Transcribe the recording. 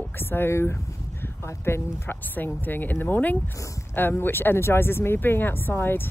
So I've been practicing doing it in the morning, which energises me. Being outside.